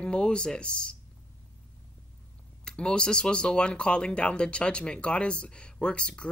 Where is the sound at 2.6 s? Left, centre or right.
Centre.